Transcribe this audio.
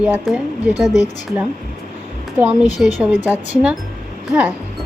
ইয়াতে যেটা দেখছিলাম, তো আমি সেই সবে যাচ্ছি না। হ্যাঁ।